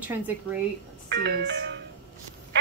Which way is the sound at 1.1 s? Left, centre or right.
Right.